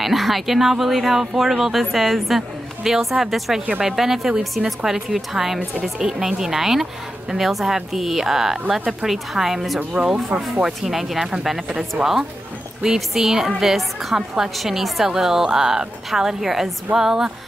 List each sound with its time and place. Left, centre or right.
0.0 s a woman's voice: centre
5.8 s a woman's voice: centre
10.0 s speech: centre
10.6 s a woman's voice: centre
14.6 s a woman's voice: centre